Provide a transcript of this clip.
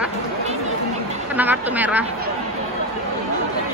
Kena kartu merah.